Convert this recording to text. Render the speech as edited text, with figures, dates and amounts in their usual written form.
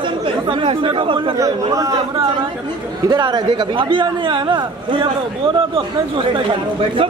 इधर आ रहा है, देख अभी। अभी नहीं आया ना, ये तो बोल रहा तो अपना ही सोचता है।